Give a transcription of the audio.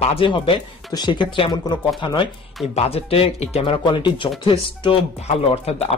বাজে হবে, তো সেক্ষেত্রে এমন কোনো কথা নয়। এই বাজেটে এই ক্যামেরা কোয়ালিটি যথেষ্ট ভালো, অর্থাৎ।